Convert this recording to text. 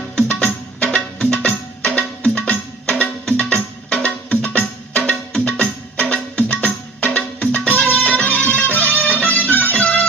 (no speech)